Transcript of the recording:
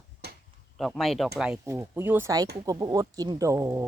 ดอกไม้ดอกไหลกู กูอยู่ไสกูก็บ่อดกินดอก